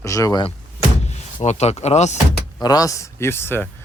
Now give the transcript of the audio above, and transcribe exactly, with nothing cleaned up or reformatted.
Живе. Отак, раз, раз і все.